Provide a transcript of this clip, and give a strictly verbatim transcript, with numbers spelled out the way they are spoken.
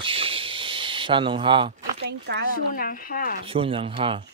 Shanonja. Está hincada. Shunanja. Shunanja.